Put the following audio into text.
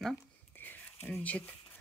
Да? Значит,